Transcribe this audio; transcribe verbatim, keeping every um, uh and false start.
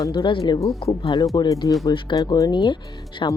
গন্ধরাজ লেবু খুব ভালো করে ধুয়ে পরিষ্কার করে নিয়ে।